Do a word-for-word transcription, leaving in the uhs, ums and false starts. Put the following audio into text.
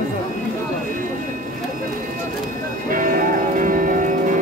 (no speech)